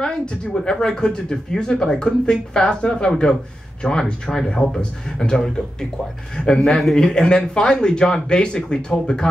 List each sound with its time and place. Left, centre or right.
0.0 s speech: centre